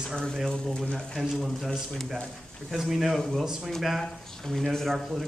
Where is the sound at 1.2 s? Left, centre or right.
Centre.